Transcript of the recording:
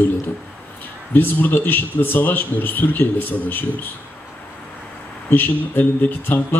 Söyledi. Biz burada IŞİD'le savaşmıyoruz, Türkiye ile savaşıyoruz. IŞİD'in elindeki tanklar.